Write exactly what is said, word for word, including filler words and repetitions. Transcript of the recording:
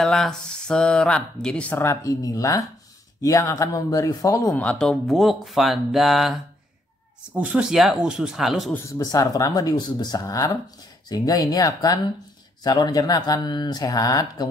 Adalah serat. Jadi serat inilah yang akan memberi volume atau bulk pada usus ya, usus halus, usus besar, terutama di usus besar, sehingga ini akan saluran cerna akan sehat.